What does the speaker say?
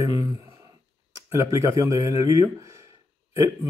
En la explicación en el vídeo.